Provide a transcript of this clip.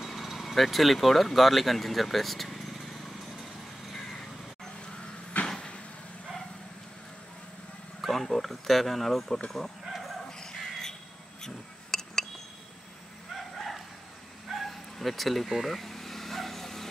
Red chilli powder, garlic and ginger paste. Corn powder தேவையான அளவு போட்டுக்கோ. Red chilli powder.